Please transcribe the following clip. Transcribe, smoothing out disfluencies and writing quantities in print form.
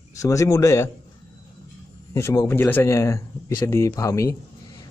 Sebenarnya mudah ya. Ini semoga penjelasannya bisa dipahami.